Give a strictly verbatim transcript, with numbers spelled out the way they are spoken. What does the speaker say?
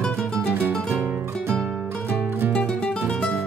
(no speech)